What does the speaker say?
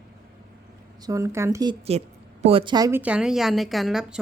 ชนกันที่ 7 โปรดใช้วิจารณญาณในการรับชม